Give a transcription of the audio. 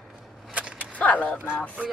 So I love Mouse.